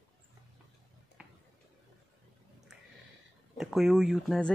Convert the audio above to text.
Такое уютное.